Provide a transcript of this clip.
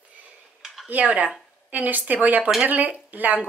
Y ahora en este voy a ponerle la